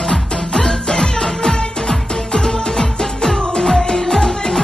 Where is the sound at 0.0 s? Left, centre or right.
Centre.